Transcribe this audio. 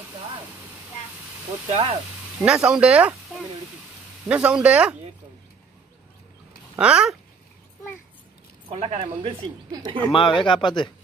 என்ன சவுண்டு? என்ன சவுண்டு? ஆ, கொள்ளக்காரன் மங்கள் சிங். அம்மாவே காப்பாத்து.